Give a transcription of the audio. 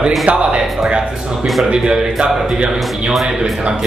La verità va detta, ragazzi, sono qui per dirvi la verità, per dirvi la mia opinione, dovete anche